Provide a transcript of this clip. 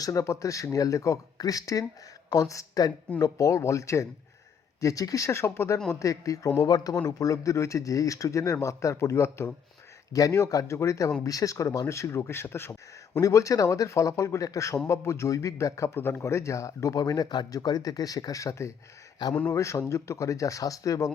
গবেষণাপত্রের senior লেখক Christine Constantinople বলছেন যে চিকিৎসা সম্প্রদায়ের মধ্যে একটি ক্রমবর্ধমান উপলব্ধি রয়েছে যে ইস্ট্রোজেনের মাত্রার পরিবর্তন জ্ঞানীয় কার্যকারিতা এবং বিশেষ করে মানসিক রোগের সাথে। উনি বলছেন, আমাদের ফলাফলগুলি একটা সম্ভাব্য জৈবিক ব্যাখ্যা প্রদান করে যা ডোপামিনের কার্যকারিতাকে শেখার সাথে এমনভাবে সংযুক্ত করে যা স্বাস্থ্য এবং